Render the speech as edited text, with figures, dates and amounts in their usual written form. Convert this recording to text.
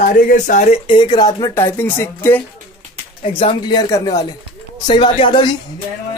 सारे के सारे एक रात में टाइपिंग सीख के एग्जाम क्लियर करने वाले। सही बात यादव जी?